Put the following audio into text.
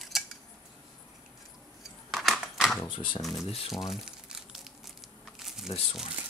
They also sent me this one, this one.